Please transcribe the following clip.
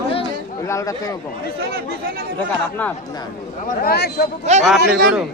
লালটা থেকে কম। এটা কার, আপনার? ও, আপনার গরু।